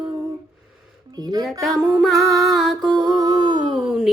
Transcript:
నిరతము మాకు.